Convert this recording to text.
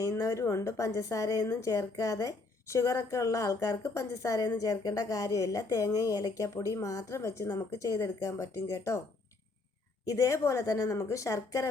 ചെയ്യുന്നവരുമുണ്ട്. പഞ്ചസാരയൊന്നും ചേർക്കാതെ, ഷുഗറൊക്കെ ഉള്ള ആൾക്കാർക്ക് പഞ്ചസാരയൊന്നും ചേർക്കേണ്ട കാര്യമില്ല. തേങ്ങയും ഏലക്കാപ്പൊടിയും മാത്രം വെച്ച് നമുക്ക് ചെയ്തെടുക്കാൻ പറ്റും കേട്ടോ. ഇതേപോലെ തന്നെ നമുക്ക് ശർക്കര.